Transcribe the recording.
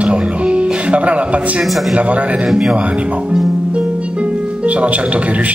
Controllo. Avrà la pazienza di lavorare nel mio animo. Sono certo che riuscirà.